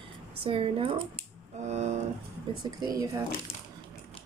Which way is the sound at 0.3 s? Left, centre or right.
Right.